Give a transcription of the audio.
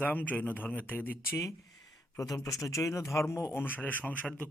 জৈন ধর্মের থেকে দিচ্ছি। প্রথম প্রশ্ন, জৈন ধর্ম অনুসারে সংসার দুঃখ।